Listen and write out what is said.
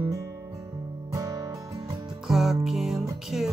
The clock in the kitchen.